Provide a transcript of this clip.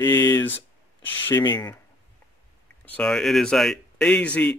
is shimming. So it is a easy,